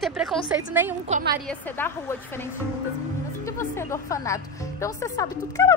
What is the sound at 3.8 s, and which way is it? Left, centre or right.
Speech, centre.